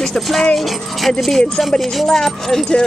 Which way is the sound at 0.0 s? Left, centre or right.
Centre.